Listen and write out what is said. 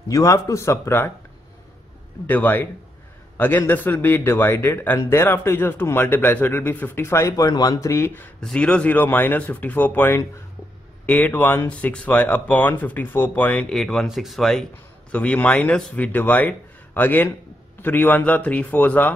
You have to subtract, divide. Again, this will be divided, and thereafter you just have to multiply. So it will be 55.1300 minus 54.8165 upon 54.8165. So we minus, we divide. Again, 3 ones are 3 fours are.